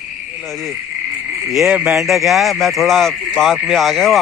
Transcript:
चलो जी, ये मेंढक है। मैं थोड़ा पार्क में आ गया हूँ।